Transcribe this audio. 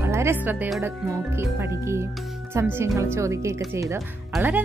വളരെ ശ്രദ്ധയോടെ നോക്കി പഠിക്കുകയും സംശയങ്ങൾ ചോദിക്കുകയൊക്കെ ചെയ്ത് വളരെ.